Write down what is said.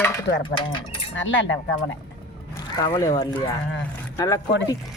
எடுத்துட்டு வர போகிறேன். நல்லா இல்லை கவலை. கவலை வரலையா? நல்லா கொட்டி.